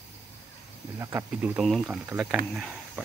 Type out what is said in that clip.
เดี๋ยวเรากลับไปดูตรงนู้นก่อนก็แล้วกันนะ